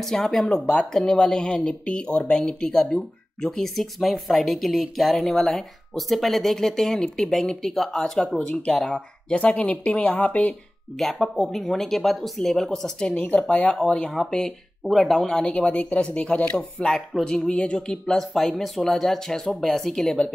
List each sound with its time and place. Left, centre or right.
0.0 s speech: centre; by 10.5 s left
11.0 s speech: centre